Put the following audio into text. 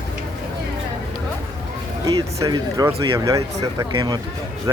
І це відразу являється таким от.